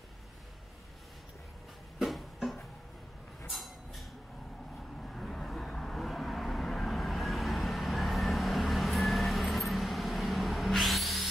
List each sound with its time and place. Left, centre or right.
2.0 s music: centre
3.4 s a sound: centre
5.0 s vehicle: centre